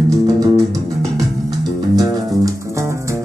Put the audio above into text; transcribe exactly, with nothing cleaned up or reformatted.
(no speech)